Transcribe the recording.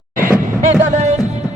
In the lane.